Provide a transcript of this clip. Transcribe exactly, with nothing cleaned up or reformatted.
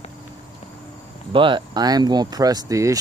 But I am gonna press the issue.